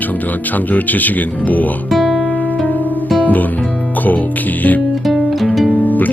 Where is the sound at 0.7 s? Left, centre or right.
Left.